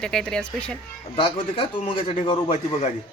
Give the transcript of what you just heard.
काहीतरी स्पेशल. दाखवते का तू मुंग्याच्या ढिगावर उभा आहे ती बघ आधी.